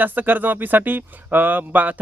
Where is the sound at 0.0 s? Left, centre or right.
Right.